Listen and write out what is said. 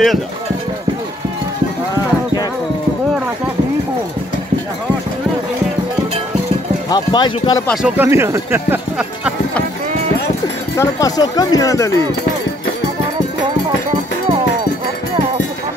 Beleza. Rapaz, o cara passou caminhando. O cara passou caminhando ali.